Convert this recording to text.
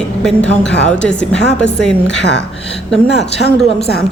เป็นทองขาว 75%ค่ะ น้ำหนักชั่งรวม